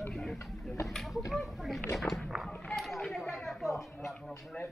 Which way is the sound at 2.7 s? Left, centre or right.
Centre.